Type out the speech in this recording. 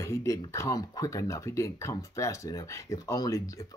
He didn't come quick enough. He didn't come fast enough. If only